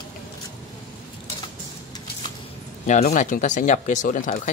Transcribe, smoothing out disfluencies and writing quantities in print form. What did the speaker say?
Rồi lúc này chúng ta sẽ nhập cái số điện thoại của khách.